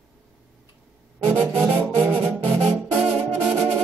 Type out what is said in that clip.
(no speech)